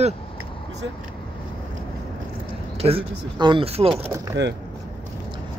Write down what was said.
You say? What did you say? On the floor. Yeah.